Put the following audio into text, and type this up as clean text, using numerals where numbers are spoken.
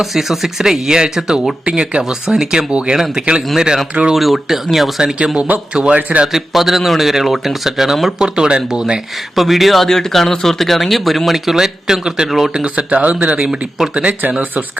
Season 6-ലെ ഈ ആഴ്ചത്തെ voting ഒക്കെ അവസാനിക്കാൻ പോവുകയാണ്. എന്തൊക്കെയാണ് ഇന്ന് രാത്രിയോടുകൂടി വോട്ടിംഗ് അവസാനിക്കാൻ പോകുമ്പോൾ ചൊവ്വാഴ്ച രാത്രി 11 മണി വരെയുള്ള വോട്ടിംഗ് റിസൾട്ടാണ് നമ്മൾ പുറത്തുവിടാൻ പോകുന്നത്. ഇപ്പോൾ വീഡിയോ ആദ്യമായിട്ട് കാണുന്ന സുഹൃത്തുക്കാണെങ്കിൽ വരും മണിക്കൂറിലെ ഏറ്റവും കൃത്യമായിട്ടുള്ള വോട്ടിംഗ് റിസൾട്ട് ആകുന്നതിന് അറിയാൻ വേണ്ടി ഇപ്പോൾ തന്നെ ചാനൽ സബ്സ്ക്രൈബ്.